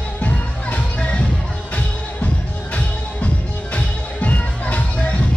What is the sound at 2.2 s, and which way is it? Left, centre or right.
Music, left.